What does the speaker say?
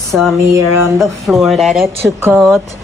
Some here on the floor that I took out.